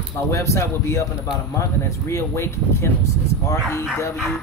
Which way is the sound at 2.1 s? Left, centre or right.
Left.